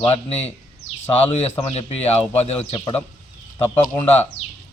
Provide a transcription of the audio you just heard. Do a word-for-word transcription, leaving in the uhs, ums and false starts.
వాటిని సాల్వ్ చేస్తామని చెప్పి ఆ ఉపాధ్యాయులకు చెప్పడం, తప్పకుండా.